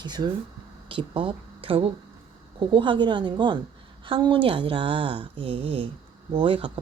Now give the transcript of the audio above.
기술, 기법, 결국 고고학이라는 건 학문이 아니라 뭐에 가깝?